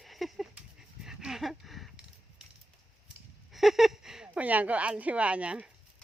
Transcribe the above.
ว่าหยังก็อันที่ว่าหยัง